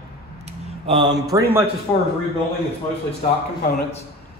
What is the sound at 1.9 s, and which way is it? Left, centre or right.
Speech, centre.